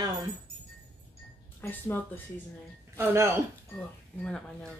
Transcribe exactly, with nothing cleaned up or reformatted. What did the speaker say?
Down. I smelled the seasoning. Oh no. Oh, it went up my nose.